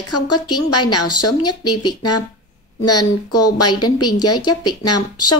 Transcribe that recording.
Không có chuyến bay nào sớm nhất đi Việt Nam, nên cô bay đến biên giới giáp Việt Nam, sau.